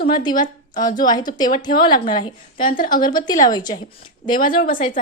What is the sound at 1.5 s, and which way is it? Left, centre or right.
Speech, centre.